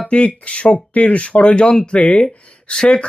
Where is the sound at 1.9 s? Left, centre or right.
Left.